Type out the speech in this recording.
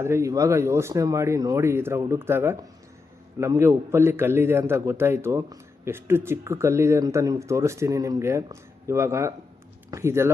ಆದರೆ ಇವಾಗ ಯೋಚನೆ ಮಾಡಿ ನೋಡಿ ಈ ಥರ ಹುಡುಕಿದಾಗ ನಮಗೆ ಉಪ್ಪಲ್ಲಿ ಕಲ್ಲಿದೆ ಅಂತ ಗೊತ್ತಾಯಿತು. ಎಷ್ಟು ಚಿಕ್ಕ ಕಲ್ಲಿದೆ ಅಂತ ನಿಮ್ಗೆ ತೋರಿಸ್ತೀನಿ ನಿಮಗೆ ಇವಾಗ ಇದೆಲ್ಲ.